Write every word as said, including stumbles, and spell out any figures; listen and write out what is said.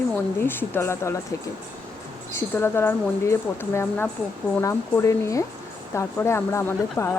মন্দির শীতলাতলা থেকে। শীতলাতলার মন্দিরে প্রথমে আমরা প্রণাম করে নিয়ে তারপরে আমরা আমাদের পাড়া।